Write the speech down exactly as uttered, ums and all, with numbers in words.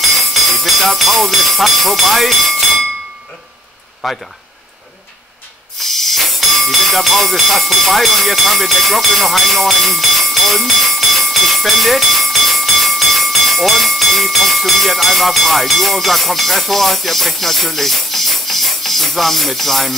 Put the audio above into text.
Die Winterpause ist fast vorbei. Weiter. Die Winterpause ist fast vorbei und jetzt haben wir der Glocke noch einen neuen Kolben gespendet. Und die funktioniert einwandfrei. Nur unser Kompressor, der bricht natürlich zusammen mit seinem